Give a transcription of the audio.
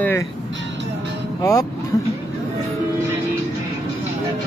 Hop.